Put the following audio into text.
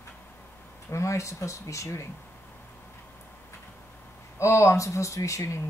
What am I supposed to be shooting? Oh, I'm supposed to be shooting.